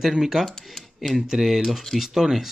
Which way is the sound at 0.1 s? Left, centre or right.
Centre.